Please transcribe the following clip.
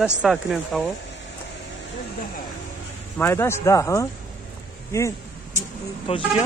Сар кунем таво. Майдаш 10, ҳа? Ин тоҷикӣ.